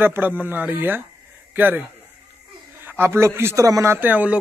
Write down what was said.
पर्व मना रही है क्या रे? आप लोग किस तरह मनाते हैं वो लोग।